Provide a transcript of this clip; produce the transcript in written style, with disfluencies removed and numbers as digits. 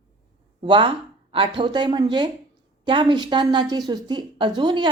वा, आठवतंय म्हणजे? त्या मिष्टान्नाची सुस्ती अजून.